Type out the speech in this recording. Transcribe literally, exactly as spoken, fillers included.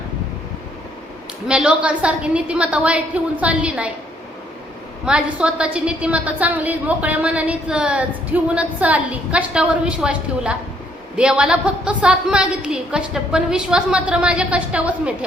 मी लोकांसारखी नीतिमत्ता वाईट ठेवून चालली नाही. माझी स्वतःची नीतिमत्ता चांगली मोकळ्या मनानेच अं, ठेवूनच चालली. कष्टावर विश्वास ठेवला. देवाला फक्त साथ मागितली, कष्ट पण विश्वास मात्र माझ्या कष्टावरच मी ठेवला.